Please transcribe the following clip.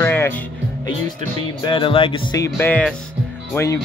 Trash. It used to be better like a sea bass. When you